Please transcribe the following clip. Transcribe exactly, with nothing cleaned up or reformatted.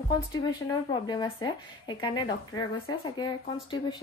কনষ্টিপেশ্যনৰ problem আছে, সেইকাৰণে ডক্টৰে কৈছে চাগে কনষ্টিপেশ্যন।